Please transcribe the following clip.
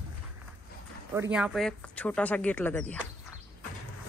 और यहाँ पे एक छोटा सा गेट लगा दिया।